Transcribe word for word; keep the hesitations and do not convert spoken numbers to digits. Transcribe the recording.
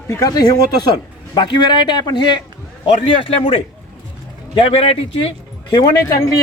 पिकाचं हे होत असल. बाकी व्हेरायटी आहे, पण हे अर्ली असल्यामुळे या व्हेरायटीची ठेवणही चांगली.